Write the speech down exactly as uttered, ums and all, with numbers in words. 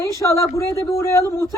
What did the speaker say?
İnşallah buraya da bir uğrayalım.